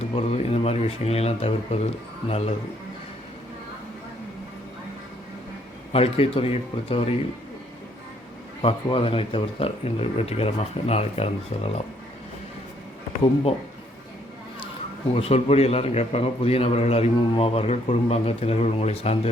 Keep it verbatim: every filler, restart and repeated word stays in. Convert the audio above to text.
போகிறது, இந்த மாதிரி விஷயங்களெல்லாம் தவிர்ப்பது நல்லது. வாழ்க்கை துணையை பொறுத்தவரையில் வாக்குவாதங்களை தவிர்த்தால் இன்று வெற்றிகரமாக நாளை கடந்து செல்லலாம். கும்பம், உங்கள் சொல்படி எல்லாரும் கேட்பாங்க. புதிய நபர்கள் அறிமுகமாவார்கள். குடும்ப அங்கத்தினர்கள் உங்களை சார்ந்து.